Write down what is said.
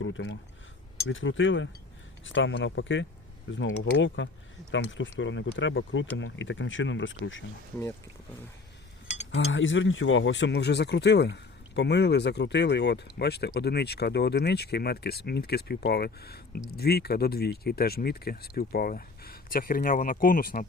Крутимо. Відкрутили, ставимо навпаки, знову головка, там в ту сторону, яку треба, крутимо і таким чином розкручуємо. Метки покажи. І зверніть увагу, ось ми вже закрутили, помили, закрутили, і от, бачите, одиничка до одинички, і мітки співпали. Двійка до двійки, і теж мітки співпали. Ця херня, вона конусна.